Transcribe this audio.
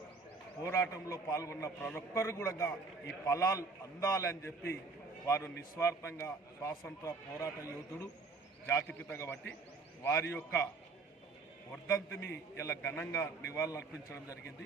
పోరాటంలో పాల్గొన్న ప్రతి ఒక్కరు కూడా ఈ ఫలాలు అందాలని చెప్పి వారు నిస్వార్థంగా స్వాతంత్ర పోరాట యోధుడు, జాతిపిత కాబట్టి వారి యొక్క వర్ధంతిని ఇలా ఘనంగా నివాళులర్పించడం జరిగింది.